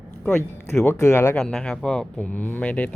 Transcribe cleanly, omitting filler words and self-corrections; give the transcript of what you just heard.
ก็ถือว่าเกลือแล้วกันนะครับ เพราะผมไม่ได้